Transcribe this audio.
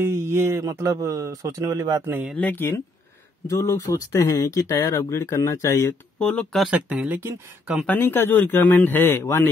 ये मतलब सोचने वाली बात नहीं है। लेकिन जो लोग सोचते हैं कि टायर अपग्रेड करना चाहिए तो वो लोग कर सकते हैं, लेकिन कंपनी का जो रिक्वायरमेंट है 1